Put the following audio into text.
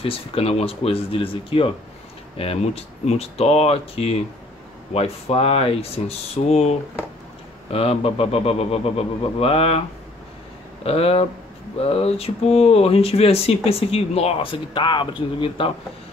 Especificando algumas coisas deles aqui, ó. Multitoque, Wi-Fi, sensor, tipo, a gente vê assim, pensa que, nossa, que tablet, não sei o que e tal.